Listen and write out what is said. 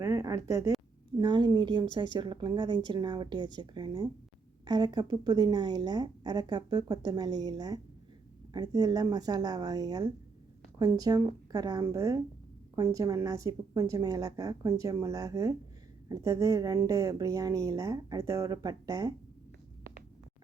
அடுத்தது 4 medium size உருளைக்கிழங்கு அதையும் சின்ன வெட்டி வச்சுக்கிறேன்னு. அரை கப்பு புதினா இலை, அரை கப்பு கொத்தமல்லி இலை. அடுத்தது எல்லாம் மசாலா வகைகள். கொஞ்சம் கிராம்பு, கொஞ்சம் அன்னாசிப்பூ, கொஞ்சம் ஏலக்காய், கொஞ்சம் மிளகு. அடுத்தது 2 பிரியாணி இலை, அடுத்தது ஒரு பட்டை.